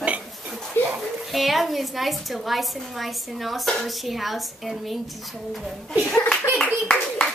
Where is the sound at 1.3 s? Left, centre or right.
Centre.